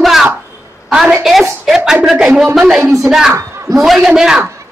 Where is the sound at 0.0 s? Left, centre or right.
Centre.